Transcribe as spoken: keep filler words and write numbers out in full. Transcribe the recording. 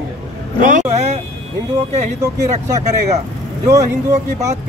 जो है हिंदुओं के हितों की रक्षा करेगा, जो हिंदुओं की बात।